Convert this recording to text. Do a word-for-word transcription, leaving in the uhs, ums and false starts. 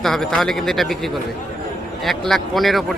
হবে, তাহলে কিন্তু এটা বিক্রি করবে এক লাখ পনেরো।